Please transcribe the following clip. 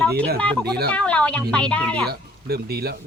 เราคิดว่าพระพุทธเจ้าเรายังไปได้อะ เริ่มดีแล้ว